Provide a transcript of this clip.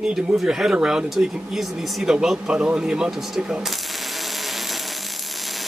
Need to move your head around until you can easily see the weld puddle and the amount of stickout.